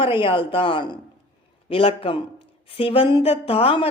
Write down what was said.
தாமரையால் தான். விளக்கம்: சிவந்த தாமரை.